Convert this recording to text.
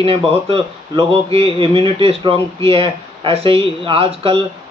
ने बहुत लोगों की इम्यूनिटी स्ट्रॉन्ग की है। ऐसे ही आजकल।